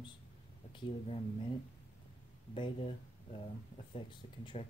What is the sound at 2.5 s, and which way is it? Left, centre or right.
Speech, left.